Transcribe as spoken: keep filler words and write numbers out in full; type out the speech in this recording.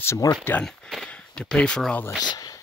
Some work done to pay for all this.